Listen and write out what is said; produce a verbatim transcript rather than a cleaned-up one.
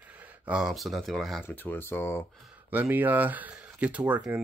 Um, so nothing gonna happen to it. So let me uh, get to work and